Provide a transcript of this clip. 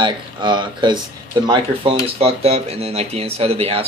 Because the microphone is fucked up, and then like the inside of the ass.